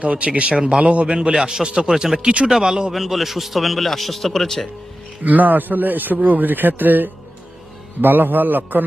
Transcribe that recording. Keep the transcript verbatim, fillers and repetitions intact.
চিকিৎসা এখন ভালো হবেন বলে আশ্বস্ত করেছেন বা কিছুটা ভালো হবেন বলে, সুস্থ হবেন বলে আশ্বস্ত করেছে? না, আসলে এসব রোগীর ক্ষেত্রে ভালো হওয়ার লক্ষণ।